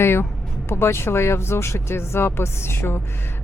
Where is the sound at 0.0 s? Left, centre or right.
Left.